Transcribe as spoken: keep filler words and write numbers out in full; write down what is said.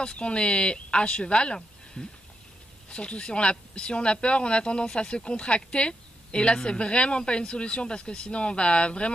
Lorsqu'on est à cheval, mmh. surtout si on a, si on a peur, on a tendance à se contracter. Et là, mmh. c'est vraiment pas une solution parce que sinon, on va vraiment